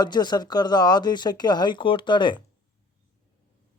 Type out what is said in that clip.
ರಾಜ್ಯ ಸರ್ಕಾರದ ಆದೇಶಕ್ಕೆ ಹೈಕೋರ್ಟ್ ತಡೆ.